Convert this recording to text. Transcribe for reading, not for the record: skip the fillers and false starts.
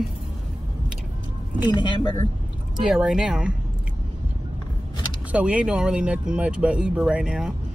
Eating a hamburger. Yeah, right now. So we ain't doing really nothing much but Uber right now.